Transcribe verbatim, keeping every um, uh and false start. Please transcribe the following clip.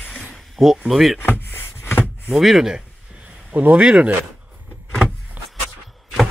お、伸びる。伸びるね。これ伸びるね。